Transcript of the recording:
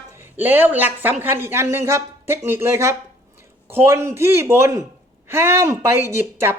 แล้วหลักสำคัญอีกอันหนึ่งครับ เทคนิคเลยครับ คนที่บนห้ามไปหยิบจับ